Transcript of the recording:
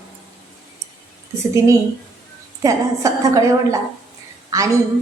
तसं तिने त्याला स्वतःकडे ओढला आणि.